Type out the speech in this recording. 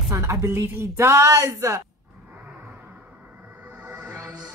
Son, I believe he does.